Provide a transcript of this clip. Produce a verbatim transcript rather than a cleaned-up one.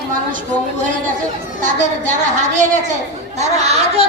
মানুষ পঙ্গু হয়ে গেছে, তাদের যারা হারিয়ে গেছে তারা আজও।